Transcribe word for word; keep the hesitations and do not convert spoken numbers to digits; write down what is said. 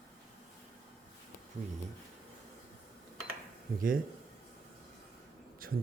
V 이게.